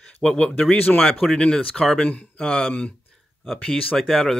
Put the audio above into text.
The reason why I put it into this carbon piece like that, or